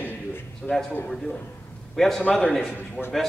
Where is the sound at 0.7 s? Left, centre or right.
Left.